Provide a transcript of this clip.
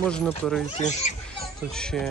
Можна перейти. Тут ще.